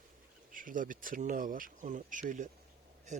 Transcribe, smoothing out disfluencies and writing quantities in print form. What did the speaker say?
Şurada bir tırnağı var. Onu şöyle.